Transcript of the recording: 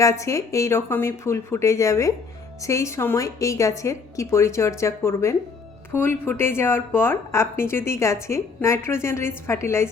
গাছে এই রকমই ফুল ফুটে যাবে, সেই সময় এই গাছের কি পরিচর্যা করবেন? ফুল ফুটে যাওয়ার পর আপনি যদি গাছে nitrogen rich fertiliser